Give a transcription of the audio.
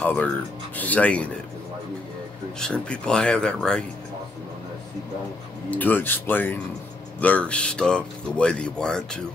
How they're saying it. Shouldn't people have that right to explain their stuff the way they want to?